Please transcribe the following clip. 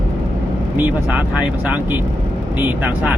มีภาษาไทยภาษาอังกฤษ นี่ต่างชาติ